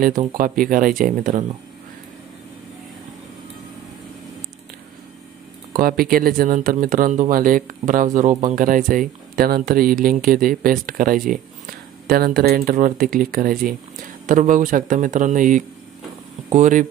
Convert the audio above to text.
इथून कॉपी करायची आहे मित्रांनो. कॉपी केल्याच्या नंतर मित्रांनो तुम्हाला एक ब्राउझर ओपन करायचं आहे. त्यानंतर ही लिंक येते पेस्ट करायची आहे. त्यानंतर एंटरवरती क्लिक करायची. तर बघू शकता मित्रांनो, ही कोरी.